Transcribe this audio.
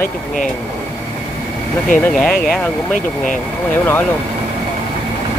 Mấy chục ngàn, nó khi nó rẻ rẻ hơn cũng mấy chục ngàn, không hiểu nổi luôn.